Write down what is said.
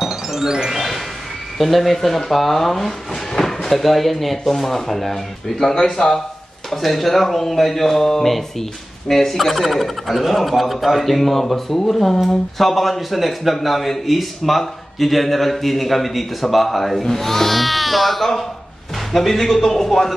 Itong lamesa. Itong lamesa na pang tagayan netong mga kalan. Wait lang guys ha. Pasensya na kung medyo messy. Messy kasi alam mo naman, bago tayo. Ito yung mga basura. So abangan nyo sa next vlog namin is mag-general cleaning kami dito sa bahay. So ito, nabili ko tong upuan na.